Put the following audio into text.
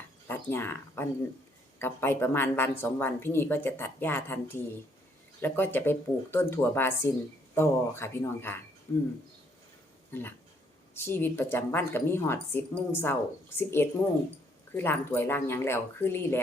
ตัดหญ้าวันกลับไปประมาณวันสองวัน พี่นีก็จะตัดหญ้าทันที แล้วก็จะไปปลูกต้นถั่วบราซิลต่อค่ะพี่น้องค่ะ นั่นล่ะ ชีวิตประจำวันก็มีฮอด10 โมงเช้า 11 โมงคือล้างถ้วยล้างหยังแล้วคือรีแล